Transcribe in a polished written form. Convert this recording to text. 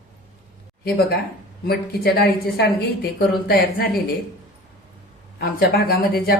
हे बघा, मटकीच्या डाळीचे सांडगे इथे करून तयार झालेले. आमच्या भागामध्ये ज्या